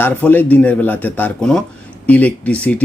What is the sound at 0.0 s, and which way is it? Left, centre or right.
Speech, centre.